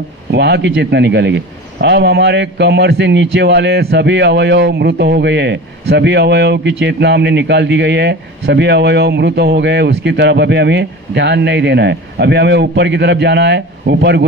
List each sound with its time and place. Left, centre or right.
0.3 s a man's voice: right